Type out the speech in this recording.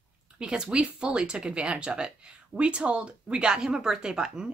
Because we fully took advantage of it. We got him a birthday button.